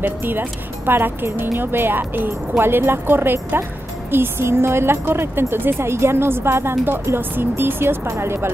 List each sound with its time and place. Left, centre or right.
0.0 s a woman's voice: right
7.2 s a woman's voice: right